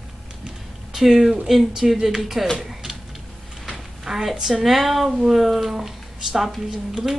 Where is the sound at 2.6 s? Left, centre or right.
Centre.